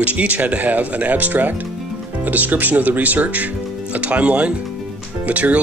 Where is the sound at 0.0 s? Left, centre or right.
Right.